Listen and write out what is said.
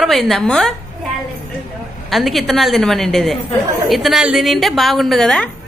పోయిందమ్ము, అందుకే ఇత్తనాలు తినమని ఉండేది. ఇత్తనాలు తినింటే బాగుండు కదా.